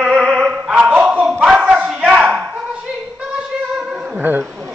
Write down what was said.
A dos comparsas chillar.